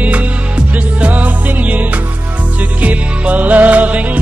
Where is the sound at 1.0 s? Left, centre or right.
Right.